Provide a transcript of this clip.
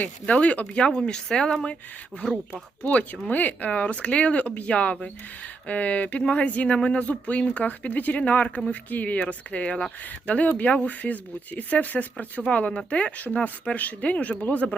Дали об'яву між селами в групах. Потім ми розклеїли об'яви під магазинами, на зупинках, під ветеринарками в Києві я розклеїла. Дали об'яву в Фейсбуці. І це все спрацювало на те, що нас в перший день вже було забрано.